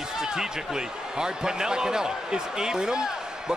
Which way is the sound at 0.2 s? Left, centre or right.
Centre.